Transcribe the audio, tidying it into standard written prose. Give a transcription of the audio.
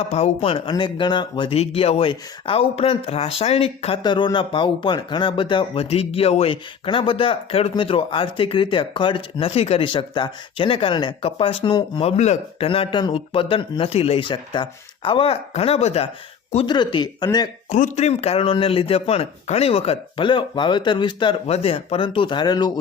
ભાવ પણ અનેક ગણા વધી ગયા હોય. આ ઉપરાંત રાસાયણિક ખાતરોના ભાવ પણ ઘણા બધા વધી ગયા હોય. ઘણા બધા ખેડૂત મિત્રો આર્થિક રીતે ખર્ચ નથી કરી શકતા, જેને કારણે કપાસનું મબલક ટનાટન ઉત્પાદન નથી લઈ શકતા. આવા ઘણા બધા કુદરતી અને કૃત્રિમ કારણોને લીધે પણ ઘણી વખત ભલે વાવેતર વિસ્તાર વધે, પરંતુ ધારેલું